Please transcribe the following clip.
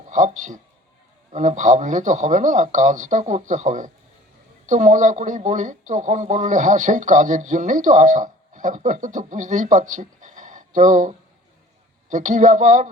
ভাবছি। মানে ভাবলে তো হবে না, কাজটা করতে হবে। তো মজা করেই বলি, তখন বললে হ্যাঁ সেই কাজের জন্যেই তো আসা, তো বুঝতেই পারছি। তো তো কী ব্যাপার?